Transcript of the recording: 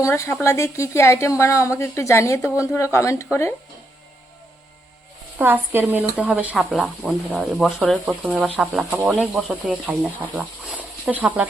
তোমরা শাপলা দিয়ে কি কি আইটেম বানাও আমাকে একটু জানিয়ে তো বন্ধুরা কমেন্ট করে। তো আজকের মেনুতে হবে শাপলা বন্ধুরা। এই বছরের প্রথমে এবার শাপলা খাবো, অনেক বছর থেকে খাই না শাপলা। তো শাপলাটা।